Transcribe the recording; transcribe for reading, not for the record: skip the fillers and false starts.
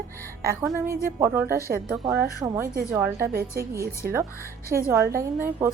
এখন আমি যে পটলটা সেদ্ধ করার সময় যে জলটা বেঁচে গিয়েছিল সেই জলটা কিন্তু আমি